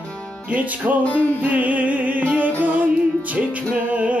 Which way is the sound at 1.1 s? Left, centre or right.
Left.